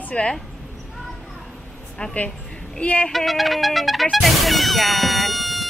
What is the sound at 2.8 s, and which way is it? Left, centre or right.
Speech, left.